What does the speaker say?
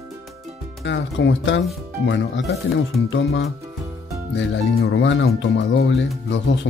¿Cómo están? Bueno, acá tenemos un toma de la línea urbana, un toma doble. Los dos son